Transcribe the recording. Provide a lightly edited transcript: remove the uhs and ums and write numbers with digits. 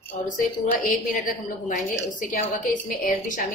और उसे पूरा 1 मिनट तक हम लोग घुमाएंगे। उससे क्या होगा कि इसमें एयर भी शामिल।